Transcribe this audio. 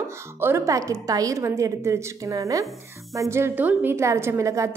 ஒரு பேக்கெட் தயிர் வந்து எடுத்து வச்சுருக்கேன் நான். மஞ்சள் தூள், வீட்டில் அரைச்ச மிளகாய்.